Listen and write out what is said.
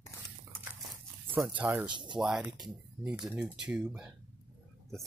Front tire's flat. It needs a new tube. The